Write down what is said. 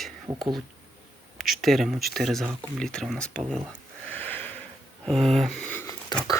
Около 4, 4 з гаком літра вона спалила. Так.